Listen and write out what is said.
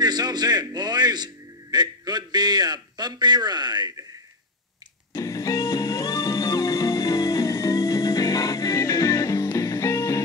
Yourselves in, boys. It could be a bumpy ride.